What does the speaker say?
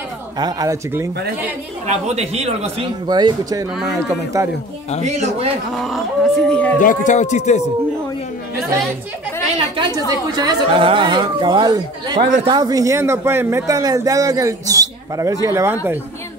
Ah, a la Chiclín. Parece que la voz de Gil o algo así. Por ahí escuché nomás el comentario. Ah. Gil, güey. Así dijeron. ¿Ya has escuchado el chiste ese? No, yo no. En la cancha se escucha eso. Ajá, ajá, cabal. Cuando estaba fingiendo, pues, métanle el dedo en el... para ver si se levanta.